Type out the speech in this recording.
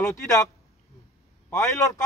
Kalau tidak, pilot.